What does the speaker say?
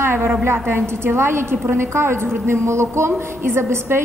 Виробляти антитіла, які проникають з грудним молоком і забезпечують.